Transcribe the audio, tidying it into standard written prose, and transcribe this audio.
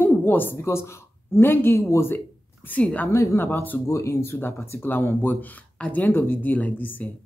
Worse, because Nengi was, see, I'm not even about to go into that particular one, but at the end of the day, like this,